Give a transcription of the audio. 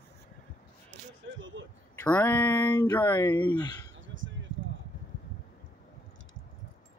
Train, train.